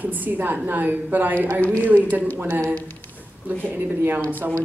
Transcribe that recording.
Can see that now, but I really didn't want to look at anybody else. I wanted